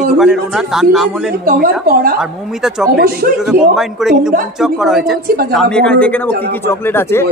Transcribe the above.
দোকানের ওনার, তার নাম হলেন মৌমিতা, আর মৌমিতা চকলেট, এই দুটোকে কম্বাইন করে কিন্তু মৌচক করা হয়েছে। আমি এখানে দেখে নেবো কি কি চকলেট আছে।